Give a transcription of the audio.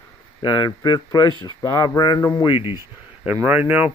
And in fifth place is 5 Random Wheaties. And right now,